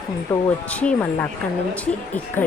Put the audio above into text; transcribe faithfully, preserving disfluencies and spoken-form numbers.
ఉంటూ వచ్చి మళ్ళీ అక్కడి నుంచి ఇక్కడ.